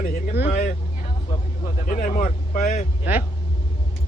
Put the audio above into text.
นี่เห็นกันไป เห็นไอ้หมอดไป ไหน